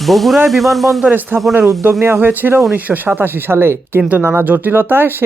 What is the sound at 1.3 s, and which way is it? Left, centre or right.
Speech, right.